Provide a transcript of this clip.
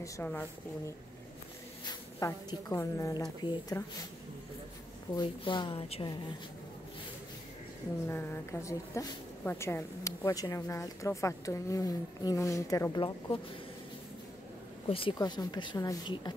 Ne sono alcuni fatti con la pietra. Poi qua c'è una casetta, qua ce n'è un altro fatto in un intero blocco. Questi qua sono personaggi.